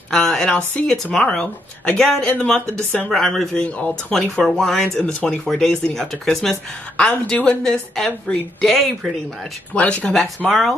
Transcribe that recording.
And I'll see you tomorrow. Again, in the month of December, I'm reviewing all 24 wines in the 24 days leading up to Christmas. I'm doing this every day pretty much. Why don't you come back tomorrow?